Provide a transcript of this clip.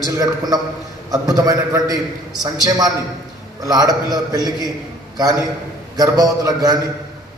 బ్రిడ్జిలు కట్టుకున్నాం. అద్భుతమైనటువంటి సంక్షేమాన్ని వాళ్ళ ఆడపిల్లల పెళ్లికి కానీ, గర్భవతులకు కానీ.